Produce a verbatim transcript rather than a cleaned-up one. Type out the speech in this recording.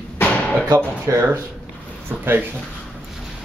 A couple chairs for patients.